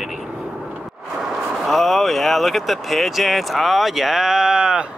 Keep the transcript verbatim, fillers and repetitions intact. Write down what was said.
Oh yeah, look at the pigeons. Oh yeah.